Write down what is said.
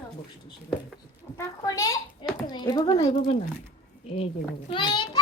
বক্সটা সরে। এভাবে না, এভাবে না, এই যে এভাবে।